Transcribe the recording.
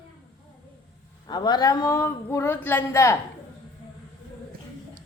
আবার আমার গুরুত লান্দা।